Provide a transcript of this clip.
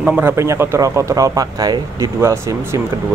Nomor HP-nya Kotural pakai di dual SIM, SIM kedua.